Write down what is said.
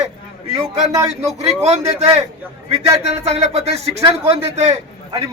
युवकांना नोकरी कोण देते? विद्यार्थ्यांना चांगल्या पद्धतीने शिक्षण कोण देते? आणि